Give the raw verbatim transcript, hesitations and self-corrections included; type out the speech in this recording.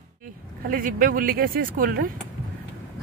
ଖାଲି ଯିବେ ବୁଲିକି ଆସିବେ ସ୍କୁଲରେ।